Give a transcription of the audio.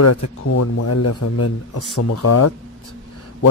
تكون مؤلفة من الصمغات.